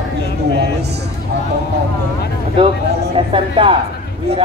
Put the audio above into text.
Yaitu Walis atau Untuk SMK Wira.